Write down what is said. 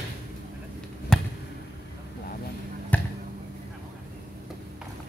Lạ bên.